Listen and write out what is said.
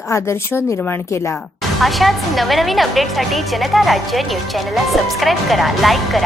आदर्श निर्माण केला. अशाच नवनवीन अपडेटसाठी जनता राज्य न्यूज चॅनलला सबस्क्राईब करा, लाईक करा.